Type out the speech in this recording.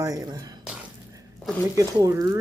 It make it hold.